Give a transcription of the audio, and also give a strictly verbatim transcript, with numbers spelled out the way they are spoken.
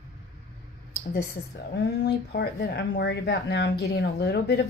This is the only part that I'm worried about. Now I'm getting a little bit of